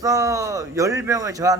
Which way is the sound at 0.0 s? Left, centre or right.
Centre.